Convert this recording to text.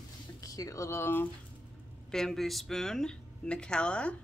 A cute little bamboo spoon, Mikella.